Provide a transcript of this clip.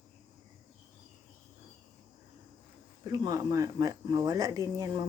Pero mawala din yan.